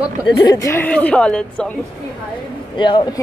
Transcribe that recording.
Die alle zusammen. Ja, okay.